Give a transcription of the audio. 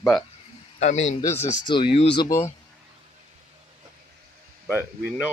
But I mean, this is still usable, but we know